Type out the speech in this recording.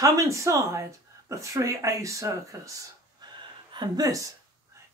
Come inside the 3A Circus, and this